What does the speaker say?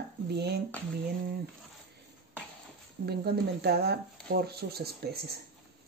Bien, bien, bien condimentada por sus especies.